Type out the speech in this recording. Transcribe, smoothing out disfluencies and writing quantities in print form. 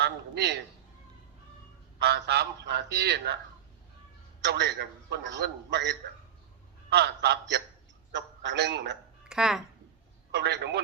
มันก็มี 53 54 นะ กับเลขกันเพิ่นให้เงินมาเฮ็ดอะ 537 กับ 51 นะ ค่ะ กับเลขน้ำมนต์